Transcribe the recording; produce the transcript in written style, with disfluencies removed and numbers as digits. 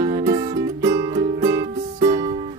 Soñando al regresar.